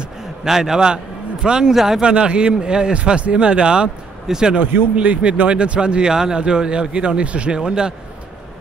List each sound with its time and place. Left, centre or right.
0.4 s a man's voice: centre
2.0 s speech: right
4.9 s speech: right